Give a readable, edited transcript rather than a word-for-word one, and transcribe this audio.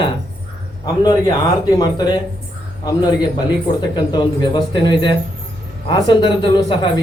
ಅಮ್ಮನವರಿಗೆ ಆರತಿ ಮಾಡ್ತಾರೆ, ಅಮ್ಮನವರಿಗೆ ಬಲಿ ಕೊಡ್ತಕ್ಕಂಥ ಒಂದು ವ್ಯವಸ್ಥೆನೂ ಇದೆ. ಆ ಸಂದರ್ಭದಲ್ಲೂ ಸಹ.